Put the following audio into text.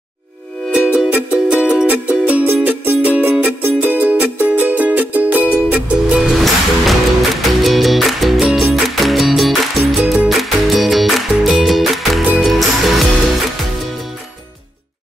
(no speech)